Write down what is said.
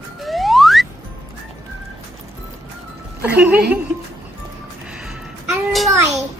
อร่อยไหม อร่อย